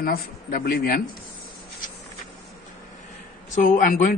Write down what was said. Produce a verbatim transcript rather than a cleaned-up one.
Of W N. So I'm going.